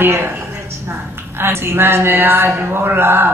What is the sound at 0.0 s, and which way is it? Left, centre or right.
Speech, right.